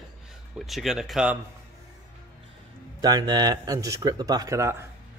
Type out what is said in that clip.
which are going to come down there and just grip the back of that.